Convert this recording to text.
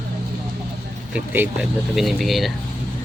58.5 na ito binibigay na.